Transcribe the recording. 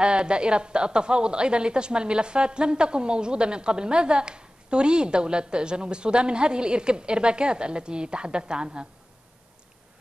دائرة التفاوض أيضا لتشمل ملفات لم تكن موجودة من قبل. ماذا تريد دولة جنوب السودان من هذه الإرباكات التي تحدثت عنها؟